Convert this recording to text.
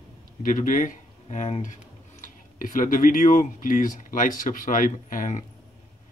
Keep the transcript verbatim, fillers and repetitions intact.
day to day. And if you like the video, please like, subscribe and